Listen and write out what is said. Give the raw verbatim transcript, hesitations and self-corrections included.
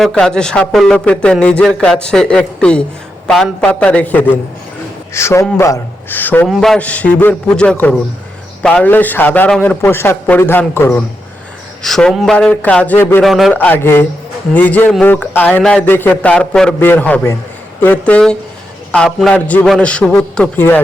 কাজে সাফল্য পেতে নিজের কাছে একটি পান পাতা রেখে দিন। সোমবার সোমবার শিবের পূজা করুন। পারলে সাদা রঙের পোশাক পরিধান করুন। সোমবারের কাজে বেরোনোর আগে নিজের মুখ আয়নায় দেখে তারপর বের হবেন। এতে আপনার জীবনে শুভত্ব ফিরে আসবে।